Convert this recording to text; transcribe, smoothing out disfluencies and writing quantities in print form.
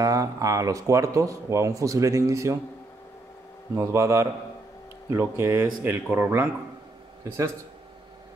A los cuartos o a un fusible de ignición, nos va a dar lo que es el color blanco, que es esto.